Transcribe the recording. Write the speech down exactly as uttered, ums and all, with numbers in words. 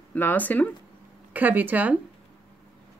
العاصمة، capital.